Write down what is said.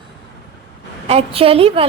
Actually.